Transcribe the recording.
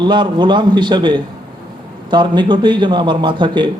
আল্লাহর গোলাম হিসেবে তার নিকটেই যেন আমার মাথাকে।